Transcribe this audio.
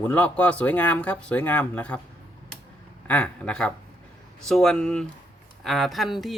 มุนรอบก็สวยงามครับสวยงามนะครับ นะครับ ส่วน ท่านที่